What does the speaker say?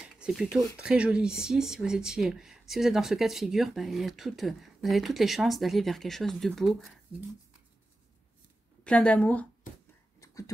C'est plutôt très joli ici. Si vous êtes dans ce cas de figure, ben, vous avez toutes les chances d'aller vers quelque chose de beau, plein d'amour.